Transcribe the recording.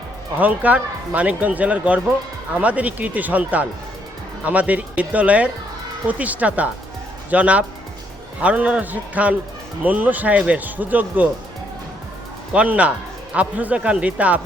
অহংকার, মানিকগঞ্জ জেলার গর্ব, আমাদেরই কৃতি সন্তান, আমাদের বিদ্যালয়ের প্রতিষ্ঠাতা জনাব হারুন রশিদ খান মুন্নু সাহেবের সুযোগ্য কন্যা আফরোজা খান রীতা।